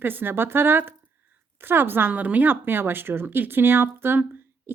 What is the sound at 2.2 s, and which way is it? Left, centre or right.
Speech, right.